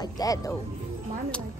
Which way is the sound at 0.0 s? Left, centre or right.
Centre.